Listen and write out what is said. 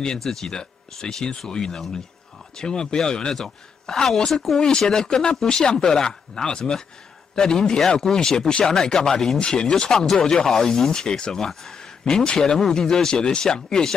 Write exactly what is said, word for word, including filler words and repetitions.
练自己的随心所欲能力啊，千万不要有那种啊，我是故意写的，跟他不像的啦，哪有什么在临帖还有故意写不像，那你干嘛临帖？你就创作就好，你临帖什么？临帖的目的就是写的像，越像。